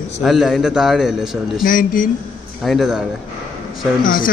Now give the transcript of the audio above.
അല്ല, അതിന്റെ താഴെയല്ലേ 70? 19. അതിന്റെ താഴെ 76.